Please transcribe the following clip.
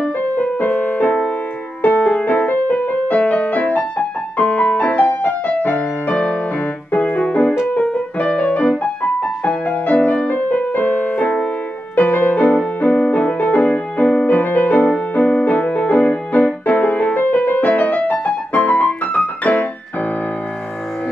(no speech)